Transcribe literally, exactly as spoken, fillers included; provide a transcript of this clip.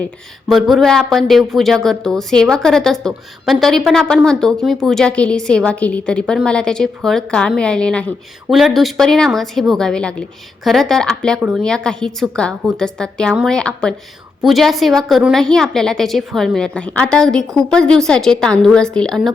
भरपूर वेळा आपण देवपूजा करतो, सेवा करत असतो, पण तरी पण आपण म्हणतो की मी पूजा केली, सेवा केली, तरी पण मला त्याचे फळ का मिळाले नाही, उलट दुष्परिणामच हे भोगावे लागले. खरं तर आपल्याकडून या काही चुका होत असतात, त्यामुळे आपण पूजा सेवा करूनही आपल्याला त्याचे फळ मिळत नाही. आता अगदी खूपच दिवसाचे तांदूळ असतील, अन्न.